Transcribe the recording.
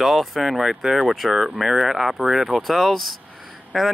Dolphin right there, which are Marriott operated hotels. And then